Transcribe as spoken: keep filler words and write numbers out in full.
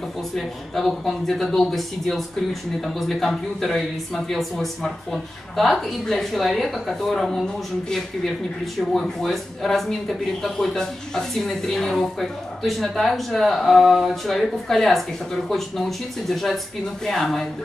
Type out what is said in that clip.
После того, как он где-то долго сидел скрюченный там возле компьютера или смотрел свой смартфон, так и для человека, которому нужен крепкий верхний плечевой пояс, разминка перед какой-то активной тренировкой. Точно так же э, человеку в коляске, который хочет научиться держать спину прямо.